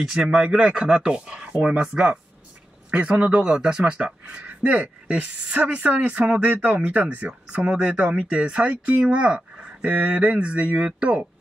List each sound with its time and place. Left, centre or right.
0.0 s speech: centre
6.5 s speech: right